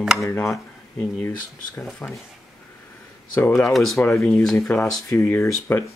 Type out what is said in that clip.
When they're not in use, which is kind of funny. So that was what I've been using for the last few years, but